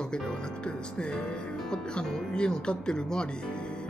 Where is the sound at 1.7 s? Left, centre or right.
Left.